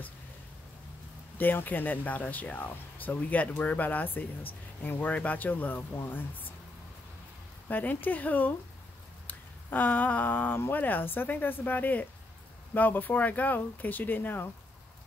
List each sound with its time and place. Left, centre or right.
1.4 s speech: left
7.6 s speech: left